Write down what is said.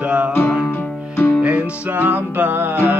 And somebody.